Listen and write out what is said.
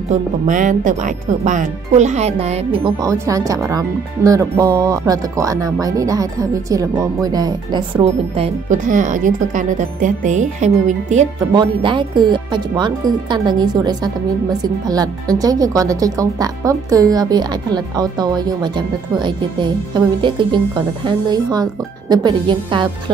ទុនប្រមាណទើបអាចធ្វើបាន។ មូលហេតុដែលមានបងប្អូនច្រើនចាប់អារម្មណ៍នៅរបរផលិតករអនាម័យនេះ ដែលហៅថាវាជារបរមួយដែលស្រួលមែនទែន ព្រោះថាយើងធ្វើការនៅតែផ្ទះទេ។ ហើយមួយវិញទៀត របរនេះដែរគឺបច្ចុប្បន្នគឺកាន់តែងាយស្រួល ដោយសារតែមានម៉ាស៊ីនផលិត។ អញ្ចឹងយើងគ្រាន់តែចុចកុងតាក់ពឹប គឺវាអាចផលិត auto ឲ្យយើងមិនចាំទៅធ្វើអីទៀតទេ។ ហើយមួយវិញទៀត គឺយើងគ្រាន់តែថានឿយហត់នៅពេលដែលយើងកើបក្លិន។